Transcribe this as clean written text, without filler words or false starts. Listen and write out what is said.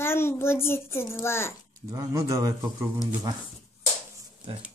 Там будет два. Два? Ну давай попробуем два. Так.